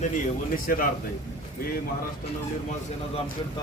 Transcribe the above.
व निषेधार्थ आहे. मी महाराष्ट्र नवनिर्माण सेना जामखेड.